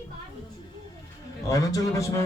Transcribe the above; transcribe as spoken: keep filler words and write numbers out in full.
오른쪽에 보시면.